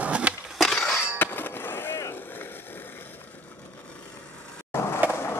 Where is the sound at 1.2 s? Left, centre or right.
Left.